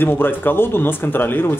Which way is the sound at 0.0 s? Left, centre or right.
Left.